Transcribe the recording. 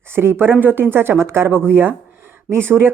श्री परमज्योतींचा चमत्कार बघूया. मी सूर्य.